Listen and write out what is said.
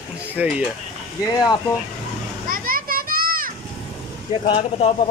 सही है। ये आपको ये खा के बताओ पापा।